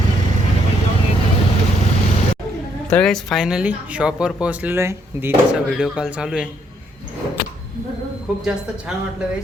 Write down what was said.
तर guys, finally शॉपवर पोहोचलेलो आहे. दीदीचा व्हिडिओ कॉल चालू आहे. खूप जास्त छान वाटलं गाईज.